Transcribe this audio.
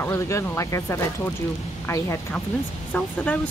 Really good, and like I said, I told you I had confidence in myself that I was